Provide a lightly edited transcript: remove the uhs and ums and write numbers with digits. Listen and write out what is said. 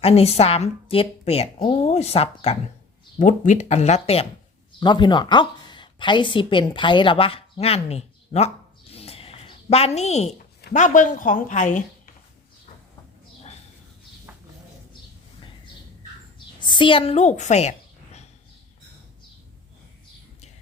อันนี้378โอ้ยสับกัน วุดวิดอันละแต้มเนาะพี่น้องเอ้าไผสิเป็นไผละวะงานนี่เนาะ บานนี้มาเบิ่งของไผ เซียนลูกแฝด